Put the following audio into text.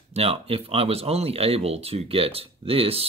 Now, if I was only able to get this